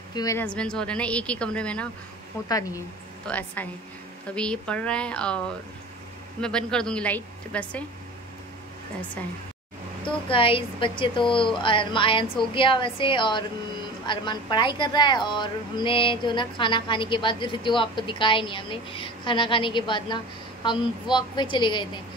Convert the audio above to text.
क्योंकि मेरे हस्बैंड सो रहे हैं ना, एक ही कमरे में ना होता नहीं है, तो ऐसा है। तो अभी ये पढ़ रहा है और मैं बंद कर दूँगी लाइट वैसे, तो ऐसा है। तो गाइस बच्चे तो आयन सो गया वैसे, और अरमान पढ़ाई कर रहा है। और हमने जो ना खाना खाने के बाद जो आपको दिखाया नहीं, हमने खाना खाने के बाद ना हम वॉक पे चले गए थे।